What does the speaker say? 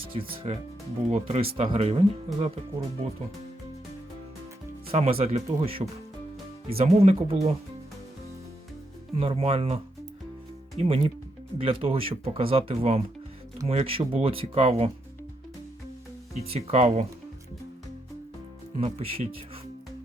Це було 300 гривень за таку роботу. Саме задля того, щоб і замовнику було нормально, і мені для того, щоб показати вам. Тому, якщо було цікаво і цікаво, напишіть.